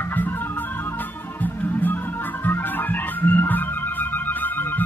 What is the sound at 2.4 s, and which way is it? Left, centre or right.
Organ, left.